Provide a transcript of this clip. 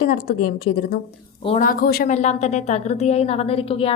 നിർത്തുകയും ചെയ്തിരുന്നു. ഓണാഘോഷമെല്ലാം തന്നെ തകൃതിയായി നടന്നിരിക്കുകയാണ്.